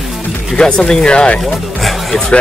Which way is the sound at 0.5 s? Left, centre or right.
Left.